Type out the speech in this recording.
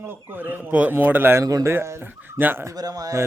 മോഡലായത് കൊണ്ട് ഞാൻ.